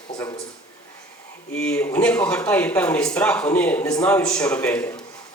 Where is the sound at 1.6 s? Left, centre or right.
Centre.